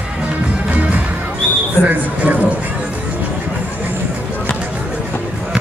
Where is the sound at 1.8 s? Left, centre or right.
Right.